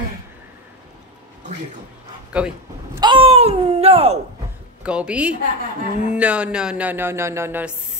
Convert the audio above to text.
Go get it, Gobi. Gobi. Oh, no! Gobi? No, no, no, no, no, no, no.